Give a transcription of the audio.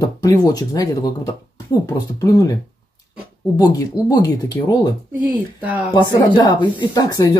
Плевочек, знаете, такой, как будто фу, просто плюнули. Убогие, убогие такие роллы. И так Да, и так сойдет.